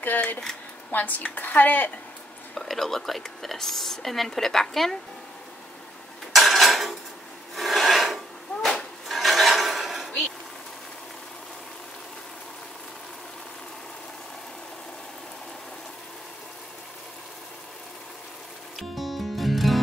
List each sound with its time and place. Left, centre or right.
0.0 s a woman's voice: left
2.5 s a woman's voice: centre
6.3 s dishes: centre
7.5 s filing: centre
8.6 s a sound: centre
18.8 s music: centre